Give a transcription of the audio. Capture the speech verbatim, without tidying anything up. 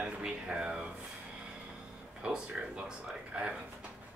And we have a poster, it looks like. I haven't